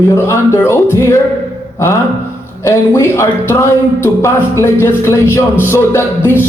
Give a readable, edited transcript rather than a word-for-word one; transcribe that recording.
You're under oath here, huh? And we are trying to pass legislation so that this